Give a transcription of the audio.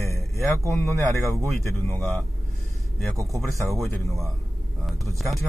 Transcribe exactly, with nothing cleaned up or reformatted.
エアコンのね、あれが動いてるのが、エアコンコンプレッサーが動いてるのが、ちょっと時間違